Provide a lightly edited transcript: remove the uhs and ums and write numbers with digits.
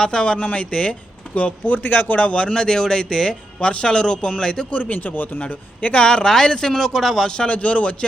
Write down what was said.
వాతావరణం అయితే పూర్తిగా కూడా వరుణ దేవుడైతే వర్షాల రూపంలో అయితే కురిపించబోతున్నాడు. ఇక రాయలసీమలో కూడా వర్షాల జోరు వచ్చే